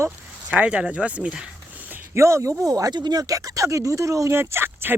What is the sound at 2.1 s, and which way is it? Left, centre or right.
Speech, right.